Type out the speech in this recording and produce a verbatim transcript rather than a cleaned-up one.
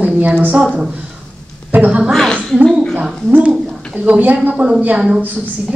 Venía a nosotros. Pero jamás, nunca, nunca el gobierno colombiano subsidió.